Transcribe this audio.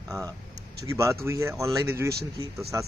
चूँकि बात हुई है ऑनलाइन एजुकेशन की, तो साथ।